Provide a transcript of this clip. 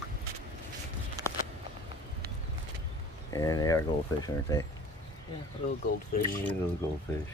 And they are goldfish, aren't they? Yeah, little goldfish. Yeah, little goldfish.